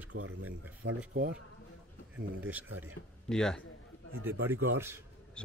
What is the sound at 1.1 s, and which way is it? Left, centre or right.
Speech, right.